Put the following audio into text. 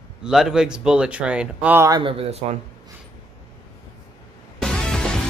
Ludwig's Bullet Train. Oh, I remember this one.